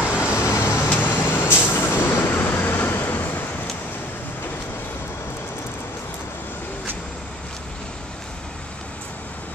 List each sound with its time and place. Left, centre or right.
0.2 s vehicle: left
0.6 s vehicle: left
0.8 s vehicle: left